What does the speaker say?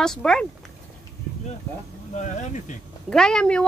Rosberg? Yeah, anything. Graham, you